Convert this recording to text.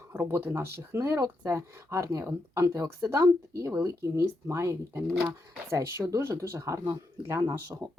Роботи наших нирок, це гарний антиоксидант і великий вміст має вітаміна С, що дуже-дуже гарно для нашого